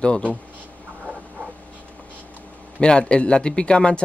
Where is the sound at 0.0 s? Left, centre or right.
Centre.